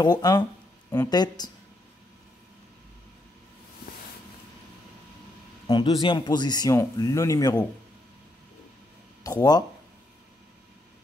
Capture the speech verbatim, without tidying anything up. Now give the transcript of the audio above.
Un en tête. En deuxième position, le numéro trois.